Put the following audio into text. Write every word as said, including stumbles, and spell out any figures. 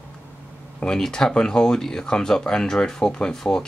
And when you tap and hold, it comes up Android four point four.